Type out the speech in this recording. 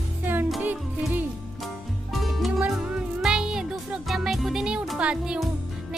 73। इतनी उम्र मैं ये दूसरों क्या, मैं खुद ही नहीं उठ पाती हूँ।